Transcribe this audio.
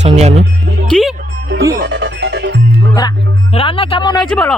সঙ্গে আমি। কি রান্না কেমন হয়েছে বলো?